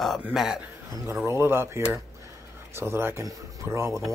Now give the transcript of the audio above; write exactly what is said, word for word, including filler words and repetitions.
uh, mat. I'm gonna roll it up here so that I can put it on with one.